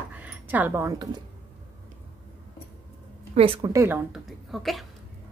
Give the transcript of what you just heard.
చాలా బాగుంటుంది. వేసుకుంటే ఇలా ఉంటుంది. ఓకే.